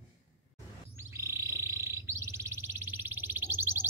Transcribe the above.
(no speech)